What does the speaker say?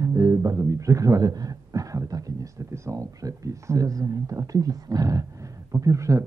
Bardzo mi przykro, ale takie niestety są przepisy. Rozumiem, to oczywiste. Po pierwsze,